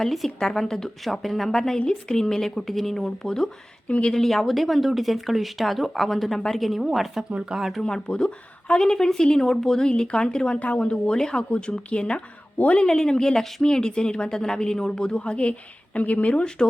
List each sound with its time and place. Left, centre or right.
0.0 s a woman's voice: centre
3.8 s speech: left
4.1 s speech: centre
7.3 s speech: centre
7.6 s speech: centre
7.9 s a woman's voice: centre
12.8 s a woman's voice: centre; by 16.4 s left
16.6 s speech: centre